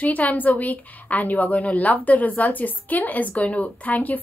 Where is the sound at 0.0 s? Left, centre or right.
Left.